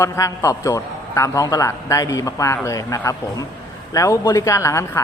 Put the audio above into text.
ค่อนข้างตอบโจทย์ตามท้องตลาดได้ดีมากๆเลยนะครับผม แล้วบริการหลังการขาย